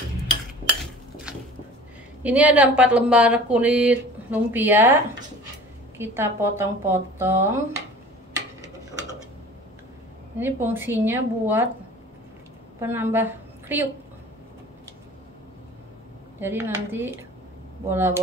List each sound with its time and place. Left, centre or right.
2.2 s speech: centre
5.9 s a woman's voice: centre
10.4 s a woman's voice: centre
12.8 s a woman's voice: centre
16.3 s a woman's voice: centre